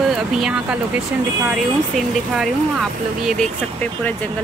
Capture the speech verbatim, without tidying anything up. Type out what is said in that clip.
अभी यहाँ का लोकेशन दिखा रही हूँ, सीन दिखा रही हूँ, आप लोग ये देख सकते हैं पूरा जंगल।